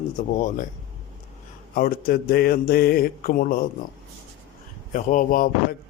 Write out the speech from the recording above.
പറഞ്ഞതുപോലെ അവിടുത്തെ ദയ എന്നേക്കുമുള്ളതെന്ന് യഹോവ.